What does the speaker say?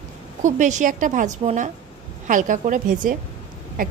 খুব বেশি একটা ভাজবো না, হালকা করে ভেজে।